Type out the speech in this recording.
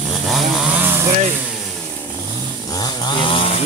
Por ahí. Y el.